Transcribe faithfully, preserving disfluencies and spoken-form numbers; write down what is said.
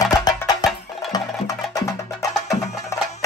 (no speech)